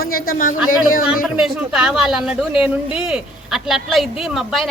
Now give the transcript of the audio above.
అన్నాడు కాన్ఫర్మేషన్ కావాలన్నాడు. నేనుండి అట్లా అట్లా ఇద్ది మా అబ్బాయిని.